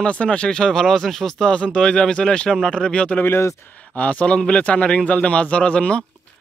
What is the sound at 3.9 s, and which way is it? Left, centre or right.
A man's voice, left.